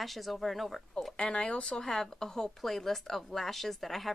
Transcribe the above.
Lashes over and over. Oh, and I also have a whole playlist of lashes that I have.